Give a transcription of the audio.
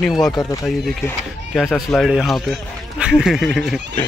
नहीं हुआ करता था। ये देखिए कैसा स्लाइड है यहाँ पे।